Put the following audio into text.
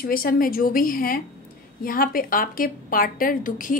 Situation में जो भी हैं, यहाँ पे आपके पार्टनर दुखी।